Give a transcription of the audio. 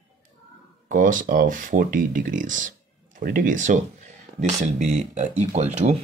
Cos of 40 degrees, 40 degrees. So this will be equal to.